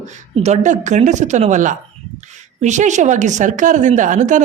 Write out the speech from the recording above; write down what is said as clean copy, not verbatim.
ದೊಡ್ಡ ಗಂಡಸುತನವಲ್ಲ. ವಿಶೇಷವಾಗಿ ಸರ್ಕಾರದಿಂದ ಅನುದಾನ.